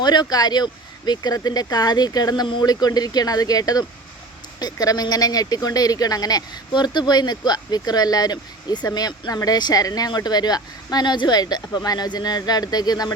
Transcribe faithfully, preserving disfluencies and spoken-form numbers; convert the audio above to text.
ഓരോ കാര്യവും വിക്രത്തിന്റെ കാതിൽ കിടന്ന് മൂളിക്കൊണ്ടിരിക്കുകയാണ്. അത് കേട്ടതും വിക്രം ഇങ്ങനെ ഞെട്ടിക്കൊണ്ടേ ഇരിക്കുകയാണ്. അങ്ങനെ പുറത്തു പോയി നിൽക്കുക വിക്രം എല്ലാവരും. ഈ സമയം നമ്മുടെ ശരണ്യ അങ്ങോട്ട് വരിക മനോജുമായിട്ട്. അപ്പോൾ മനോജിനോട് അടുത്തേക്ക് നമ്മുടെ.